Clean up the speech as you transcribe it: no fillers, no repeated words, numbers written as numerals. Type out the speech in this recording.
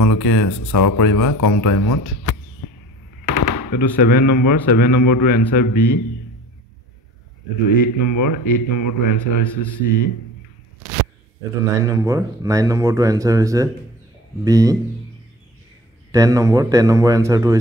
তোমালোকে চাব পাৰিবা কম টাইমত। এইটো 7 নম্বৰ, 7 নম্বৰটোৰ এনচাৰ বি। এইটো 8 নম্বৰ, 8 নম্বৰটোৰ এনচাৰ হৈছে চি। এইটো 9 নম্বৰ, 9 নম্বৰটোৰ এনচাৰ হৈছে বি। 10 নম্বৰ, 10 নম্বৰ এনচাৰটো হৈছে।